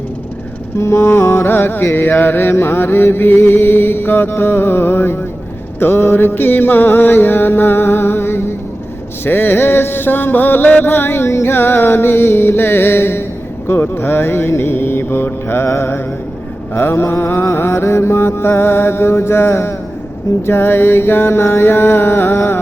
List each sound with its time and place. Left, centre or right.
0.8 s music: left